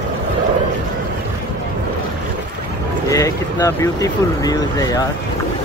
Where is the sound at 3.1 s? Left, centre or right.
Centre.